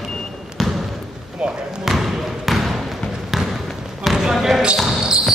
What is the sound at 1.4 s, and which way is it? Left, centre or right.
Speech, centre.